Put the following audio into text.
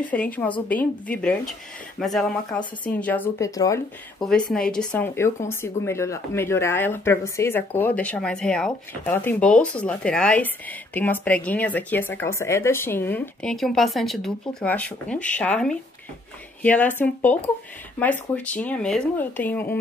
Diferente, um azul bem vibrante, mas ela é uma calça assim de azul petróleo. Vou ver se na edição eu consigo melhorar ela pra vocês, a cor, deixar mais real. Ela tem bolsos laterais, tem umas preguinhas aqui, essa calça é da Shein. Tem aqui um passante duplo, que eu acho um charme. E ela é assim um pouco mais curtinha mesmo, eu tenho